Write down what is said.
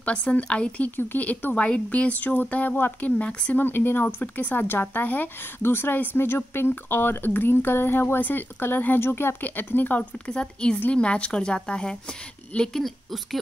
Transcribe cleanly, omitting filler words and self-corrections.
पसंद आई थी, क्योंकि एक तो वाइट बेस जो होता है वो आपके maximum Indian outfit के साथ जाता है, दूसरा इसमें जो पिंक और ग्रीन कलर है वो ऐसे कलर हैं जो कि आपके एथनिक आउटफिट के साथ ईजिली मैच कर जाता है। लेकिन उसके